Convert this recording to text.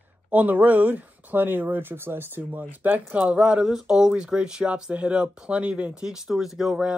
On the road, plenty of road trips last 2 months. Back in Colorado, there's always great shops to hit up, plenty of antique stores to go around.